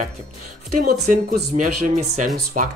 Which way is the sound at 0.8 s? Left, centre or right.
Right.